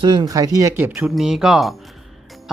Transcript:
ซึ่งใครที่จะเก็บชุดนี้ก็